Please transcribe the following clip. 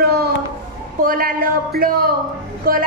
पोला ल प्लो, कला.